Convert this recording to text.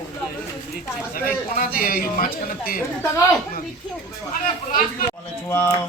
কোনা দিয়ে এই মাঝখানে তেল ছোঁয়াও।